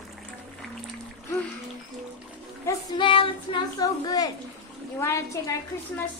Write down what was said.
The smell, it smells so good. You want to check our Christmas